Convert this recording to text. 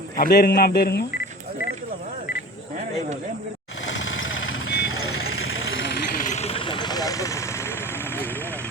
அப்படியே இருங்கண்ணா, அப்படியே இருங்க.